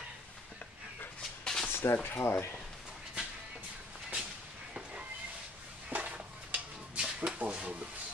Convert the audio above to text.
Stacked high. Football helmets.